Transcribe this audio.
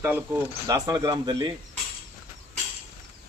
ತಾಲೂಕು ದಾಸನಾಳ ಗ್ರಾಮದಲ್ಲಿ.